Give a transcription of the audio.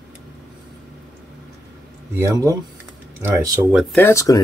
The emblem. All right, so what that's going to